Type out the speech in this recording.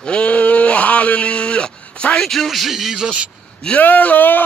Oh, hallelujah. Thank you, Jesus. Yeah, Lord.